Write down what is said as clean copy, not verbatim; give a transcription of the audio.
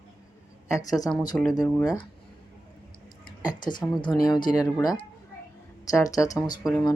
1 চা চামচ হলুদের গুঁড়া, 1 চা চামচ ধনিয়া ও জিরার গুঁড়া, 4 চা চামচ পরিমাণ।